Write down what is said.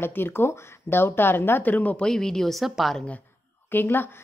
நடத்தியிருக்கோம். டவுட்டாக இருந்தால் திரும்ப போய் வீடியோஸை பாருங்கள். ஓகேங்களா?